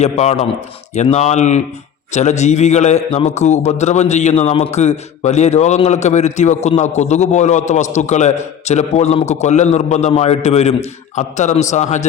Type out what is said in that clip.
പാഠം. എന്നാൽ ചില ജീവികളെ നമുക്ക് ഉപദ്രവം ചെയ്യുന്ന, നമുക്ക് വലിയ രോഗങ്ങളൊക്കെ വരുത്തി വെക്കുന്ന കൊതുക് പോലത്തെ വസ്തുക്കളെ ചിലപ്പോൾ നമുക്ക് കൊല്ലൽ നിർബന്ധമായിട്ട് വരും. അത്തരം സാഹചര്യം.